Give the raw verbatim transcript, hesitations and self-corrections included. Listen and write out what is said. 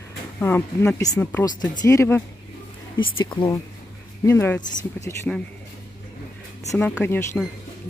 А, написано просто дерево и стекло. Мне нравится, симпатичная. Цена, конечно,